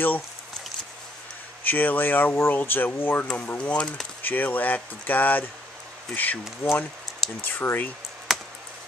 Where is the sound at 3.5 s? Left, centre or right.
Centre.